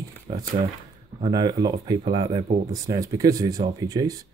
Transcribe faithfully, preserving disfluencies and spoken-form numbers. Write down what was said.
But uh, I know a lot of people out there bought the S N E S because of its R P Gs.